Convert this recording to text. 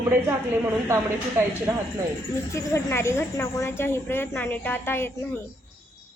कोंबडे झाकले म्हणून तांबडे फुटायचे राहत नाही. निश्चित घडणारी घटना कोणाच्याही प्रयत्नाने टाळता येत नाही.